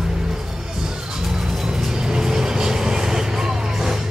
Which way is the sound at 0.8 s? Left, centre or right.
Centre.